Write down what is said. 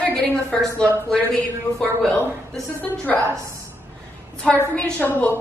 Are getting the first look literally even before Will. This is the dress. It's hard for me to show the whole